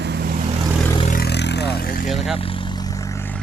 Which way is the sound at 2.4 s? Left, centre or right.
Left.